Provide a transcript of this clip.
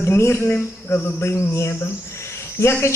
Мирным голубым небом. Я хочу.